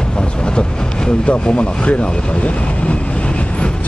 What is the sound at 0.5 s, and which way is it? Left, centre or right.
Vehicle, left.